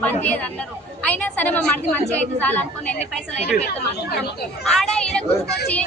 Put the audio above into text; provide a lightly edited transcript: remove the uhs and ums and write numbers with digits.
పని చేయదు అన్నారు. అయినా సరే మా మరిది మంచిగా అయితే చాలు అనుకుని ఎన్ని పైసలు అయినా పెడతాం అనుకున్నాము. ఆడ ఈడ గుంజుకొచ్చి.